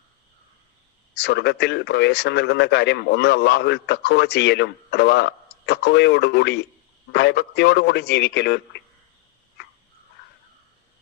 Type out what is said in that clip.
സ്വർഗത്തിൽ പ്രവേശനം നൽകുന്ന കാര്യം ഒന്ന് അള്ളാഹുവിൽ തഖ്വ ചെയ്യലും, അഥവാ തഖ്വയോടുകൂടി ഭയഭക്തിയോടുകൂടി ജീവിക്കലും.